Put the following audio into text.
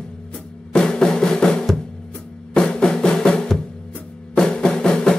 (no speech)